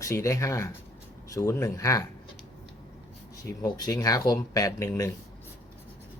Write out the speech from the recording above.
4 ได้ 5 0 1 5 16 สิงหาคม 811